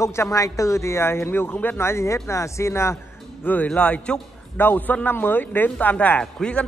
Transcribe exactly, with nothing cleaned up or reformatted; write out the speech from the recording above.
Không trăm hai mươi tư thì Hiền Miu không biết nói gì hết, là xin gửi lời chúc đầu xuân năm mới đến toàn thể quý khán.